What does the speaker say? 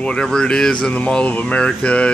Whatever it is in the Mall of America.